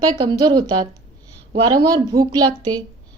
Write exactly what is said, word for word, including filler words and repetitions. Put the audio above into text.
पाय कमजोर होतात, वारंवार भूक लागते.